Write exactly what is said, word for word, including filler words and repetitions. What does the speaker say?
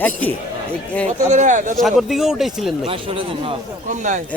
একই সাগর দিকেও উঠেছিলেন নাকি? কম নাই।